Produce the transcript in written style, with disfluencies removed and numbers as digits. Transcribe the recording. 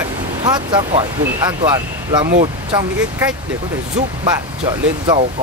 Thoát ra khỏi vùng an toàn là một trong những cái cách để có thể giúp bạn trở nên giàu có.